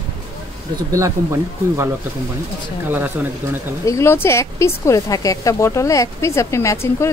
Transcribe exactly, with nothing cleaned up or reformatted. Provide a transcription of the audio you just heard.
এটা হচ্ছে বেলা কোম্পানি, খুবই ভালো একটা কোম্পানি। কালার আছে অনেক ধরনের কালার। এগুলো হচ্ছে এক পিস করে থাকে, একটা বটলে এক পিস, আপনি ম্যাচিং করে।